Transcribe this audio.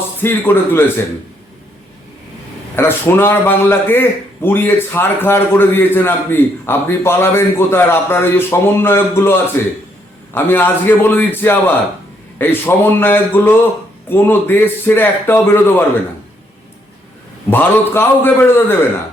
অস্থির করে তুলেছেন। একটা সোনার বাংলাকে পুড়িয়ে ছারখার করে দিয়েছেন আপনি। আপনি পালাবেন কোথায়? আপনার এই যে সমন্বয়কগুলো আছে, আমি আজকে বলে দিচ্ছি আবার, এই সমন্বয়কগুলো কোনো দেশ ছেড়ে একটাও বেরোতে পারবে না। ভারত কাউকে বেরোতে দেবে না।